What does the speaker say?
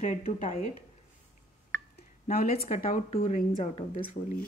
Thread to tie it. Now let's cut out two rings out of this foley.